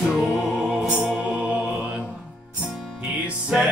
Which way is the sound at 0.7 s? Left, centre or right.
Centre.